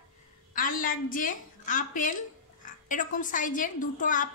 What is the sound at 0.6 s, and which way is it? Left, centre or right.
A woman's voice, left.